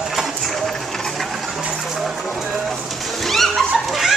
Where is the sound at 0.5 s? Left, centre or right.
Centre.